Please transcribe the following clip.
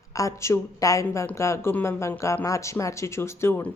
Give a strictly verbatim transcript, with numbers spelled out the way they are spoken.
అర్చు time వంక, గుమ్మం వంక మార్చి మార్చి చూస్తూ.